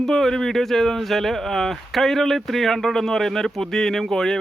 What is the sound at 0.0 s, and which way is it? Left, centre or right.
Speech, centre.